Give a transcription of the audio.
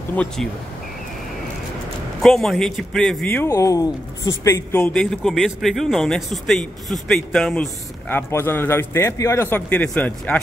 Automotiva. Como a gente previu ou suspeitou desde o começo, previu não, né? Suspeitamos após analisar o step, e olha só que interessante, a